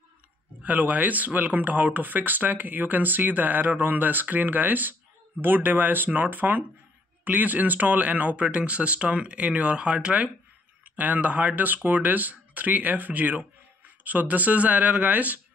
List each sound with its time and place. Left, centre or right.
0.6 s speech: right